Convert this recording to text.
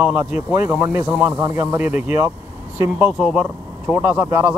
होना चाहिए, कोई घमंड नहीं सलमान खान के अंदर। ये देखिए आप, सिंपल सोबर, छोटा सा प्यारा सा।